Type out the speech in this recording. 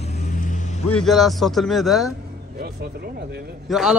Bu egalasi sotilmaydi. Yo'q, sotilaveradi endi. Yo.